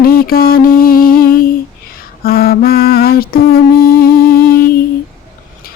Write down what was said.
গানে আমার তুমি।